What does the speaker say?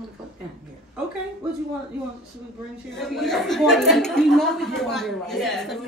Down here. Okay, what you want? You want? Should we bring chairs? You know we going here, right? Yes.